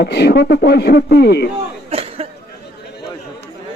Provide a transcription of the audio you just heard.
165।